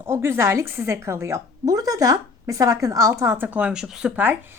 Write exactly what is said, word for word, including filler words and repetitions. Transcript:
O güzellik size kalıyor. Burada da mesela bakın alt alta koymuşum, süper.